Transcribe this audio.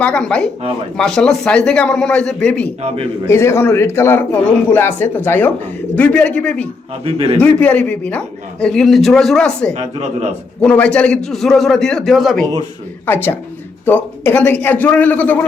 বাগান ভাই। হ্যাঁ ভাই। মার্শাল্লাহ, সাইজ দেখে আমার মনে হয় যে বেবি। হ্যাঁ, বেবি ভাই। এই যে এখন রেড কালার লোমগুলো আছে, তো যাই হোক, দুই পেয়ার কি বেবি? হ্যাঁ, দুই পেয়ারে। দুই পেয়ারই বেবি না? এগুলো জোড়া জোড়া আছে? হ্যাঁ, জোড়া জোড়া আছে। কোনো ভাই চাইলে কি জোড়া জোড়া দেওয়া যাবে? অবশ্যই। আচ্ছা, তো এখান থেকে এক জোড়া নিলে কত?